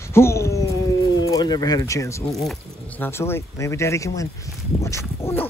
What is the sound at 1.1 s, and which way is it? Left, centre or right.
Speech, centre.